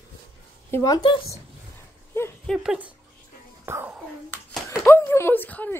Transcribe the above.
You want this? Here, Prince. Oh, you almost caught it.